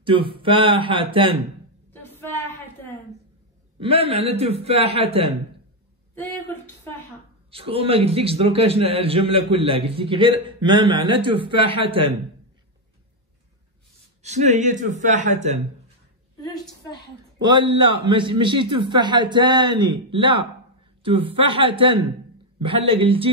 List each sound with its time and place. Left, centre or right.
0.0 s a man's voice: centre
1.9 s a sound: centre
3.8 s a man's voice: right
7.5 s a man's voice: right
14.2 s a man's voice: right
17.4 s a man's voice: centre